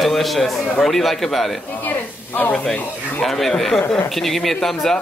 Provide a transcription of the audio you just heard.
Delicious. What do you like about it? Everything. Everything. Can you give me a thumbs up?